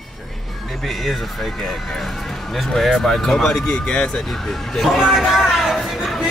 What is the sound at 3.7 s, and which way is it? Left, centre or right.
Speech, left.